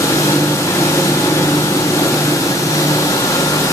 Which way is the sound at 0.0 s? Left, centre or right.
Left.